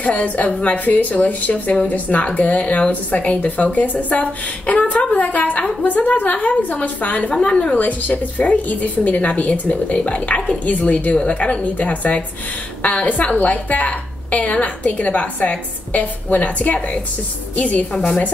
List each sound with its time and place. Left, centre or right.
0.0 s a woman's voice: left
7.2 s a woman's voice: left
11.1 s a woman's voice: left